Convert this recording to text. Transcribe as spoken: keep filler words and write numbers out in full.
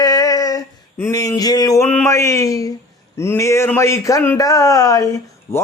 நெஞ்சில் உண்மை நேர்மை கண்டால்.